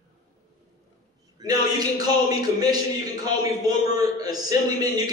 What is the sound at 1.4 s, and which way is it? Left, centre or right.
A man's voice, centre.